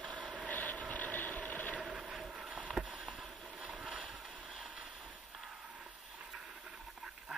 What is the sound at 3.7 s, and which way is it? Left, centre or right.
Vehicle, centre.